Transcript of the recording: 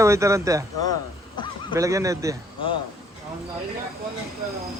ಹೋಯ್ತಾರಂತೆ ಬೆಳಗ್ಗೆನೆ ಎದ್ದಿ.